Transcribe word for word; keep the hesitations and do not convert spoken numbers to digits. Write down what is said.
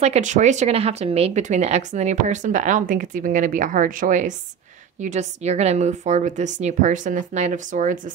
Like a choice you're gonna have to make between the ex and the new person, but I don't think it's even gonna be a hard choice. You just, you're gonna move forward with this new person, this Knight of Swords, this